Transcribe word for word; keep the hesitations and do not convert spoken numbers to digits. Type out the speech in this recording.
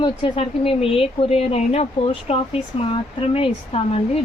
వచ్చేసరికి మేము ఏ కొరియర్ అయినా పోస్ట్ ఆఫీస్ మాత్రమే ఇస్తామండి.